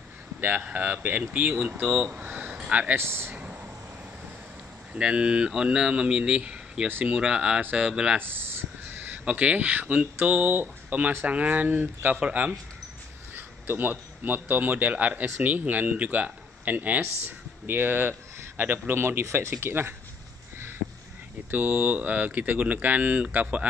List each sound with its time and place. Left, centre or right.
0.4 s speech: right
2.1 s a sound: right
3.0 s speech: right
4.9 s speech: right
8.2 s a sound: right
9.2 s speech: right
11.2 s speech: right
12.2 s speech: right
13.3 s speech: right
17.6 s speech: right
18.9 s speech: right
19.6 s speech: right
21.5 s speech: right